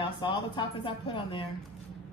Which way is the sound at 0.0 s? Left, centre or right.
Centre.